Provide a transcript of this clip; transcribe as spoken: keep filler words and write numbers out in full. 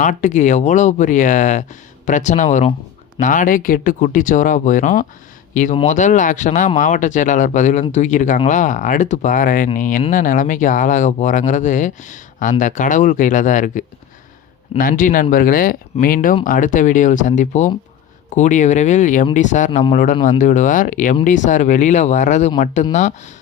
நாட்டுக்கு எவ்வளோ பெரிய பிரச்சனை வரும், நாடே கெட்டு குட்டிச்சோறாக போயிடும். இது முதல் ஆக்ஷனாக மாவட்ட செயலாளர் பதவியிலேருந்து தூக்கியிருக்காங்களா? அடுத்து பாரு நீ என்ன நிலைமைக்கு ஆளாக போகிறங்கிறது அந்த கடவுள் கையில் தான் இருக்குது. நன்றி நண்பர்களே, மீண்டும் அடுத்த வீடியோவில் சந்திப்போம். கூடிய விரைவில் எம்டி சார் நம்மளுடன் வந்து விடுவார். எம்டி சார் வெளியில் வர்றது மட்டும்தான்.